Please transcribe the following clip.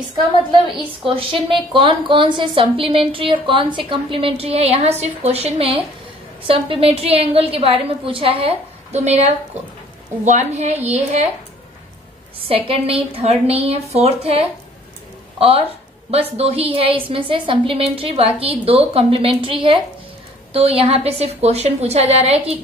इसका मतलब इस क्वेश्चन में कौन कौन से सप्लीमेंट्री और कौन से कम्प्लीमेंट्री है। यहाँ सिर्फ क्वेश्चन में सप्लीमेंट्री एंगल के बारे में पूछा है, तो मेरा 1 है, ये है, सेकंड नहीं, थर्ड नहीं है, फोर्थ है, और बस दो ही है इसमें से सप्लीमेंट्री, बाकी दो कम्प्लीमेंट्री है। तो यहाँ पे सिर्फ क्वेश्चन पूछा जा रहा है कि।